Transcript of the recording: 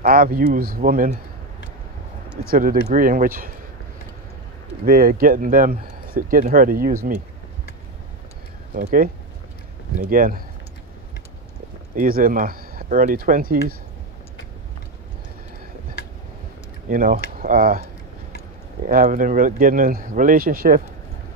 I've used women to the degree in which they're getting her to use me. Okay? And again, these are in my early 20s. You know, getting in a relationship.